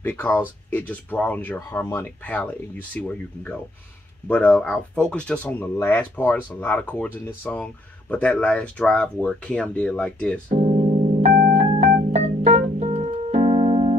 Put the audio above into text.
because it just broadens your harmonic palette and you see where you can go. But I'll focus just on the last part. There's a lot of chords in this song, but that last drive where Kim did like this.